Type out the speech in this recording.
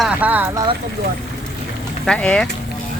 น่ารักตำรวจ จ้าเอ๋